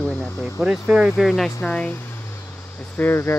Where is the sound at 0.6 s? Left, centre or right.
Centre.